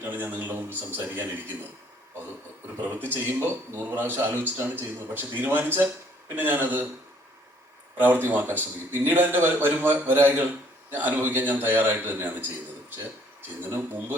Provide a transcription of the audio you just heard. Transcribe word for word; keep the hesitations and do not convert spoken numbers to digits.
ഞാൻ നിങ്ങളുടെ മുമ്പിൽ സംസാരിക്കാനിരിക്കുന്നത്. അപ്പോൾ അത് ഒരു പ്രവൃത്തി ചെയ്യുമ്പോൾ നൂറ് പ്രാവശ്യം ആലോചിച്ചിട്ടാണ് ചെയ്യുന്നത്. പക്ഷെ തീരുമാനിച്ചാൽ പിന്നെ ഞാനത് പ്രാവർത്തികമാക്കാൻ ശ്രമിക്കും. പിന്നീട് അതിന്റെ വ- വരും വ- വരായികൾ ഞാൻ അനുഭവിക്കാൻ ഞാൻ തയ്യാറായിട്ട് തന്നെയാണ് ചെയ്യുന്നത്. പക്ഷേ ചെയ്യുന്നതിന് മുമ്പ്.